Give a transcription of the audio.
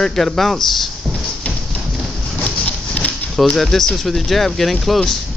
Got to bounce. Close that distance with your jab, getting close.